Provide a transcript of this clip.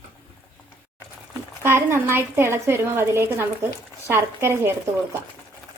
കറി നന്നായിട്ട് തിളച്ച് വരുമ്പോൾ അതിലേക്ക് നമുക്ക് ശർക്കര ചേർത്ത് കൊടുക്കാം.